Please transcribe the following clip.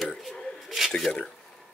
Together.